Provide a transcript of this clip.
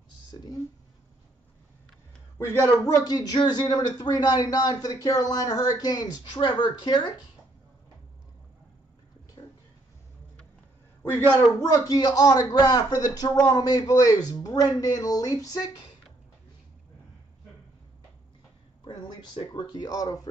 Sedin. We've got a rookie jersey number to 399 for the Carolina Hurricanes, Trevor Carrick. We've got a rookie autograph for the Toronto Maple Leafs, Brendan Leipsic. Brendan Leipsic, rookie auto for